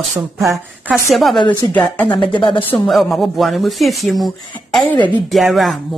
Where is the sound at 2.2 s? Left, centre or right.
Left.